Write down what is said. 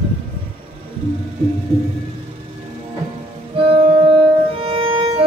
(no speech)